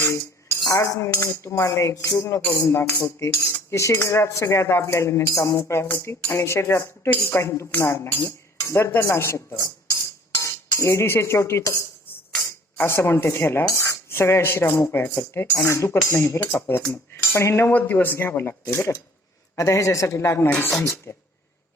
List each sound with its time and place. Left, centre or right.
0.0 s cutlery: left
8.7 s speech: left
9.0 s cutlery: left
10.7 s cutlery: left
12.4 s speech: left
15.6 s cutlery: left
16.5 s speech: left
17.7 s speech: left
19.5 s cutlery: left
20.5 s speech: centre
20.7 s cutlery: left